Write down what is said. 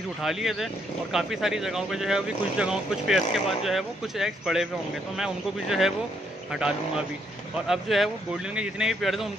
उठा लिए थे और काफ़ी सारी जगहों पे जो है अभी कुछ जगहों कुछ पेयर्स के बाद जो है वो कुछ एग्स पड़े हुए होंगे, तो मैं उनको भी जो है वो हटा लूँगा अभी। और अब जो है वो गोल्डन के जितने भी पेयर्स हैं।